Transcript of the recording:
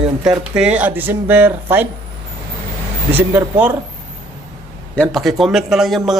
Yung 30, December 5, December 4. Yan, paki-comment na lang yan mga